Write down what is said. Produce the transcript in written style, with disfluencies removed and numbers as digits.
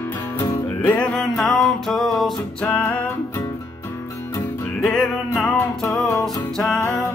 Living on Tulsa time. Living on Tulsa time.